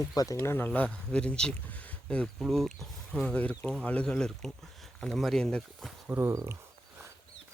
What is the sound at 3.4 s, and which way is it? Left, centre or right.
Speech, left.